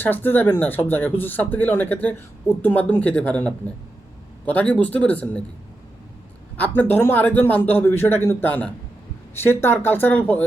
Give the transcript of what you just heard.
সাজতে যাবেন না সব জায়গায়। হুজুর সাজতে গেলে অনেক ক্ষেত্রে উত্তম মাধ্যম খেতে পারেন আপনি। কথা কি বুঝতে পেরেছেন নাকি? আপনার ধর্ম আরেকজন মানতে হবে বিষয়টা কিন্তু তা না। সে তার কালচারাল।